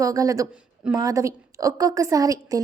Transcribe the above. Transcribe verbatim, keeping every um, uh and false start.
కోగలదు మాధవి. ఒక్కొక్కసారి.